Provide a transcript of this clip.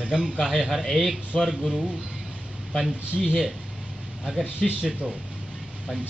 सरगम का है हर एक स्वर गुरु, पंछी है अगर शिष्य तो।